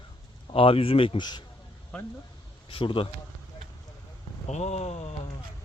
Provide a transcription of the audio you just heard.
Abi üzüm ekmiş. Hani? Şurada. Aa.